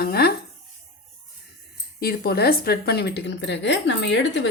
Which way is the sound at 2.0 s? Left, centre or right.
Left.